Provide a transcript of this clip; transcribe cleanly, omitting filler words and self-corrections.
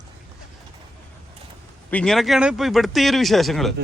ഇപ്പൊ ഇങ്ങനെയൊക്കെയാണ് ഇപ്പൊ ഇവിടുത്തെ ഈ ഒരു വിശേഷങ്ങൾ.